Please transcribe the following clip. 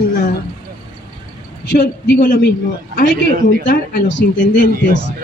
Nada. Yo digo lo mismo, hay que multar a los intendentes.